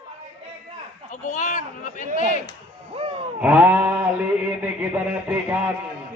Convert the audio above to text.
Kali ini kita nantikan.